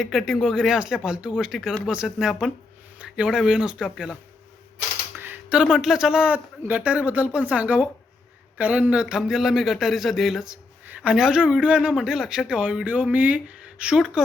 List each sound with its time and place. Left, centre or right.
0.0 s speech: centre
1.5 s speech: centre
5.1 s a sound: right
5.7 s a woman's voice: centre
10.8 s a sound: right
11.1 s speech: centre